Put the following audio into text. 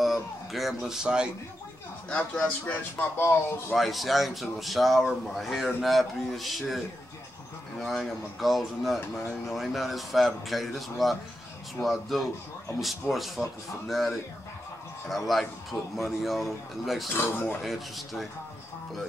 Gambling site. After I scratch my balls. Right, see, I ain't took no shower, my hair nappy and shit. You know, I ain't got my goals or nothing, man. You know, ain't nothing that's fabricated. This is what I do. I'm a sports fucking fanatic, and I like to put money on them. It makes it a little more interesting. But,